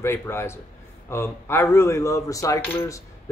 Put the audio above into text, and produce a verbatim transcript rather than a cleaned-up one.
Vaporizer. Um, I really love recyclers.